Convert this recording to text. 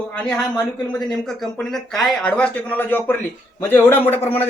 आणि ह्या मॉलिक्युलमध्ये नेमकं कंपनीनं काय ॲडव्हान्स टेक्नॉलॉजी वापरली, म्हणजे एवढ्या मोठ्या प्रमाणात.